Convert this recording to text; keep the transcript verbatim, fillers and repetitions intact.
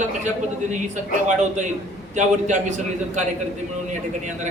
कशा पद्धतीने ही संख्या वाढवता येईल, त्यावरती आम्ही सगळेजण कार्यकर्ते मिळून या ठिकाणी येणाऱ्या.